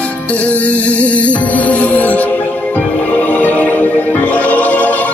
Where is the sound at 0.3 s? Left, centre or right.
Left.